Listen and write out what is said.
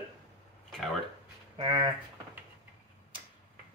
Coward.